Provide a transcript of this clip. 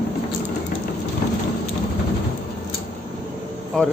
और।